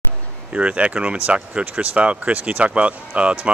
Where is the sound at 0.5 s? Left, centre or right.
Right.